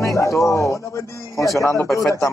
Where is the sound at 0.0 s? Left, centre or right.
Left.